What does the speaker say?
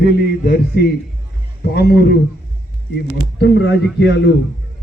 దర్శి, పామూరు ఈ మొత్తం రాజకీయాలు.